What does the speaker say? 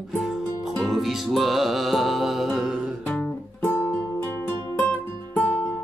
Provisoire.